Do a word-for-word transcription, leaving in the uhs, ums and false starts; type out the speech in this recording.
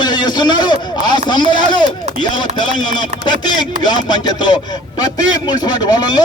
చేస్తున్నారు. ఆ సంబరాలు యావత్ తెలంగాణ ప్రతి గ్రామ పంచాయతీలో, ప్రతి మున్సిపాలిటీ వాళ్ళలో.